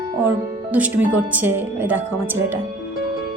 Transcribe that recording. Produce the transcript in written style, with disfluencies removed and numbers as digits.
ওর দুষ্টুমি করছে। ওই দেখো আমার ছেলেটা।